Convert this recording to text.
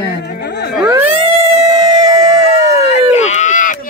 Woo!